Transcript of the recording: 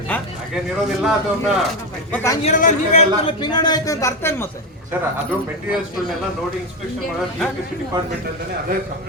ಹಾಗೇನಿರೋದಿಲ್ಲ ಅದನ್ನ. ಮತ್ತೆ ಹಂಗಿರಲ್ಲ, ನೀವೇ ಹೇಳ್ತಾರಲ್ಲ ಪಿಂಗಾಣಿ ಐತೆ ಅಂತ, ಅರ್ಥ ಏನ್ ಮತ್ತೆ? ಸರ್, ಅದು ಮೆಟೀರಿಯಲ್ಸ್ಗಳನ್ನೆಲ್ಲ ನೋಡಿ ಇನ್ಸ್ಪೆಕ್ಷನ್ ಮಾಡೋದು ಡಿಪಿಸಿ ಡಿಪಾರ್ಟ್ಮೆಂಟ್ ಅಂತಾನೆ ಅದೇ.